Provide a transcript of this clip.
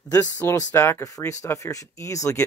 This little stack of free stuff here should easily get